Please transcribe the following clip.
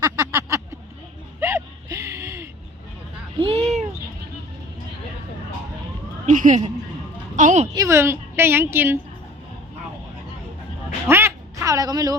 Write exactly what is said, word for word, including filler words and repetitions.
อิ๊ว เอาอีเวิงได้หยังกิน ฮะข้าวอะไรก็ไม่รู้